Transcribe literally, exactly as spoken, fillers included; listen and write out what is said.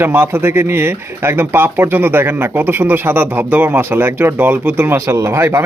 মাথা থেকে নিয়ে একদম পা পর্যন্ত দেখেন না কত সুন্দর সাদা ধবধবা মাশাল্লাহ, একজোড়া ডল পুতুল মাশাল্লাহ। ভাই।